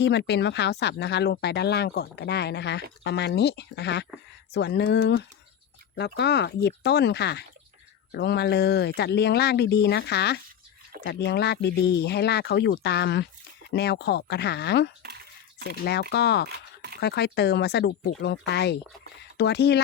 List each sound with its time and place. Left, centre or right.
0.0 s speech: left
16.5 s a sound: right
17.0 s speech: left